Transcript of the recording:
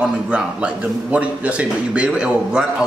On the ground, like the what you, let's say you bathe it, it will run out.